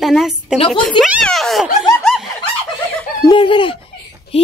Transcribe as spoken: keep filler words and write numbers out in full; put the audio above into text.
Satanás. Te No funciona. ¡Ah! Bárbara.